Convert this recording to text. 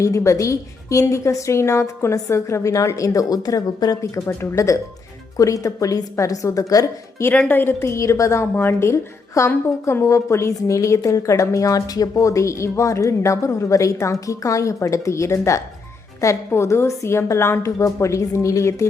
நீதிபதி இந்திக ஸ்ரீநாத் குணசேகரவினால் இந்த உத்தரவு பிறப்பிக்கப்பட்டுள்ளது. குறித்த போலீஸ் பரிசோதகர் 2020ஆம் ஆண்டில் ஹம்போகமுவ போலீஸ் நிலையத்தில் கடமையாற்றிய போதே இவ்வாறு நபர் ஒருவரை தாக்கி காயப்படுத்தியிருந்தார். தற்போது சியம்பலாண்டுவ போலீஸ் நிலையத்தில்